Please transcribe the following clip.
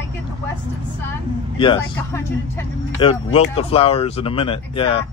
I get the western sun, and it's like 110 degrees. It would wilt the flowers in a minute. Exactly. Yeah.